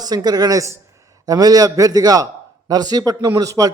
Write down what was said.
Shankar Ganesh MLA అభ్యర్థిగా Narsipatnam municipality.